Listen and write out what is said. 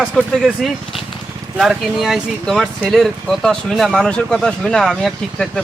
কাজ করতে গেছি, লাড়কি নিয়ে আইছি। তোমার ছেলের কথা শুই না, মানুষের কথা শুই না, আমি আর ঠিক থাকতে।